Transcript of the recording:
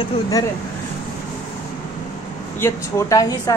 तो उधर है। ये छोटा ही सा।